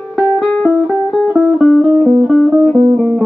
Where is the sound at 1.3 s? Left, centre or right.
Centre.